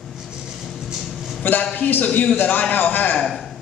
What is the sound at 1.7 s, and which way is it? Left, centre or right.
A man's voice, left.